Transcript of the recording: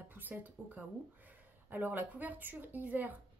Poussette au cas où. Alors la couverture hiver.